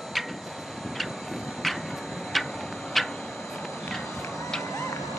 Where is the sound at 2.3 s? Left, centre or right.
Centre.